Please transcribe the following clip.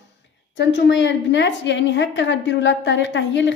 حتى نتوما يا البنات يعني هكا غديروا لها الطريقة هي اللي.